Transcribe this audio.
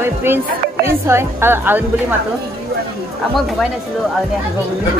Prince হয় আৰু আৰুণ বুলি মাতো। আৰু মই ভবাই নাছিলোঁ আৰুণে আহিব বুলি।